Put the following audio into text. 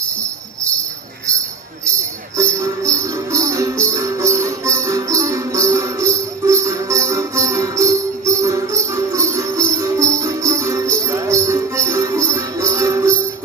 (no speech)